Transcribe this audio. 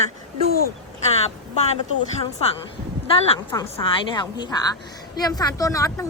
ดู บานประตูทางฝั่งด้านหลังฝั่งซ้ายนะคะคุณพี่คะเหลี่ยมสารตัวน็อต